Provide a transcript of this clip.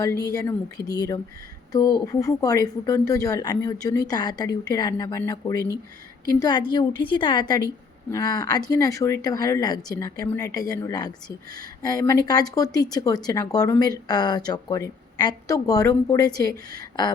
নিয়ে যেন মুখে দিয়ে এরম। তো হু হু করে ফুটন্ত জল, আমি ওর জন্যই তাড়াতাড়ি উঠে রান্না বান্না করে নিই। কিন্তু আজকে উঠেছি তাড়াতাড়ি, আজকে না শরীরটা ভালো লাগছে না, কেমন একটা যেন লাগছে, মানে কাজ করতে ইচ্ছে করছে না গরমের চক্করে। এত গরম পড়েছে।